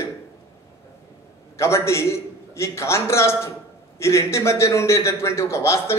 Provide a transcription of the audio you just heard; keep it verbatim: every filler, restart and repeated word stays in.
కాబట్టి ఈ కాంట్రాస్ట్, ఈ రెంటి మధ్య ఉండేటటువంటి ఒక వాస్తవిక.